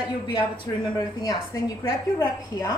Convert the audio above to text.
You'll be able to remember everything else. Then you grab your wrap here.